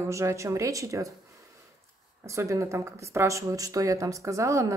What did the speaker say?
Уже, о чем речь идет. Особенно там, когда спрашивают, что я там сказала на